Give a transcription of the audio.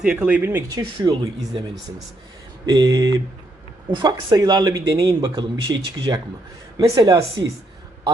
Yakalayabilmek için şu yolu izlemelisiniz. Ufak sayılarla bir deneyin bakalım, bir şey çıkacak mı? Mesela siz